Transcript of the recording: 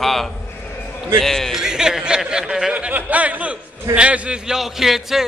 High. Hey, look, as if y'all can't tell.